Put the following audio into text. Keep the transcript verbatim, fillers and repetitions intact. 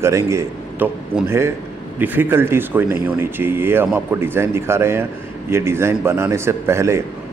करेंगे तो उन्हें डिफ़िकल्टीज़ कोई नहीं होनी चाहिए। ये हम आपको डिज़ाइन दिखा रहे हैं। ये डिज़ाइन बनाने से पहले।